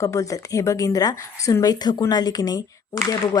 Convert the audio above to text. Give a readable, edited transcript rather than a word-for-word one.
बोलतात, हे बघ इंद्रा, सुनबाई थकून आली की नाही, उद्या बघू.